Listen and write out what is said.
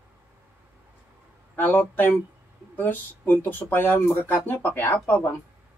Kalau terus untuk supaya merekatnya pakai apa, Bang?